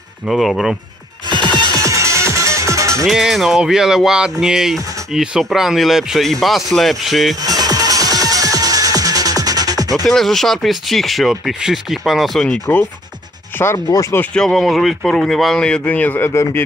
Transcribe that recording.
No dobra. Nie no, o wiele ładniej i soprany lepsze, i bas lepszy. No tyle, że Sharp jest cichszy od tych wszystkich Panasoników. Sharp głośnościowo może być porównywalny jedynie z EDM.